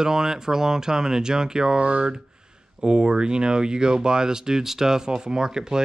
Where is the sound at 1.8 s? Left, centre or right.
Right.